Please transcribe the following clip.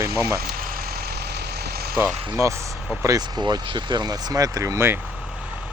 Момент. Так, у нас оприскувач 14 метрів. Ми